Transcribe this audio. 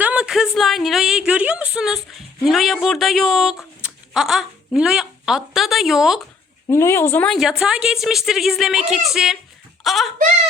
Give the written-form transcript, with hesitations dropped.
Mı kızlar? Niloya'yı görüyor musunuz? Niloya burada yok. Aa, Niloya atta da yok. Niloya o zaman yatağa geçmiştir izlemek için. Aa.